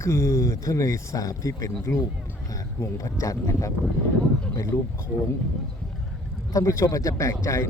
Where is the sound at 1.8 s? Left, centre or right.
Left.